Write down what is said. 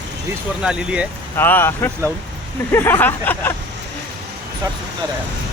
ग्रीसवरनं आलेली आहे. ग्रीस लावून शॉट सुटणार आहे.